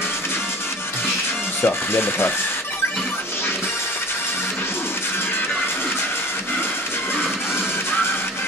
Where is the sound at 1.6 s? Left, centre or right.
Left.